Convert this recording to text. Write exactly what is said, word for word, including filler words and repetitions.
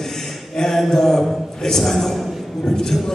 And uh, they said, I know.